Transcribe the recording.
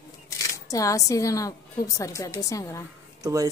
चाहे आसी जना खूब सारी रुपया देस्यां घरां। तो भाई।